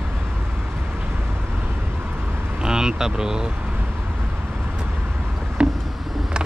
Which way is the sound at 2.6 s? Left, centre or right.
Centre.